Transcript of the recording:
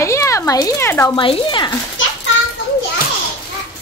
Mỹ, đồ Mỹ. Chắc con cũng dở ẹt.